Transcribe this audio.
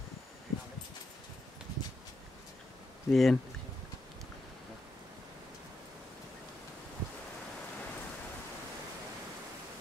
Bien.